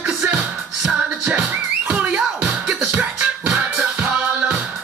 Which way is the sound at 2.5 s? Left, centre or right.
Centre.